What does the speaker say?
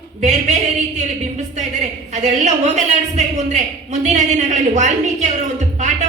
ಬೇರೆ ಬೇರೆ ರೀತಿಯಲ್ಲಿ ಬಿಂಬಿಸ್ತಾ ಇದ್ದಾರೆ. ಅದೆಲ್ಲ ಹೋಗಲಾಡಿಸ್ಬೇಕು ಅಂದ್ರೆ ಮುಂದಿನ ದಿನಗಳಲ್ಲಿ ವಾಲ್ಮೀಕಿ ಅವರ ಒಂದು ಪಾಠ.